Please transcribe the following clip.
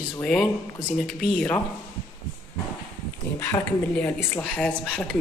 زوين، كوزينه كبيرة، يعني بحال كمل ليها الإصلاحات، بحال.